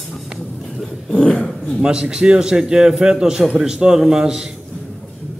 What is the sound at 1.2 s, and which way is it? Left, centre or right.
Dog, left.